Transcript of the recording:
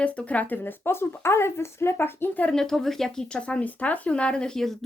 Jest to kreatywny sposób, ale w sklepach internetowych, jak i czasami stacjonarnych jest